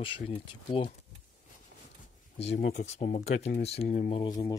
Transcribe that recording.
Машине тепло. Зимой как вспомогательные сильные морозы можно.